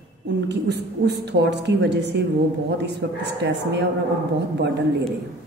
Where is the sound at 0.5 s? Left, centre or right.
Right.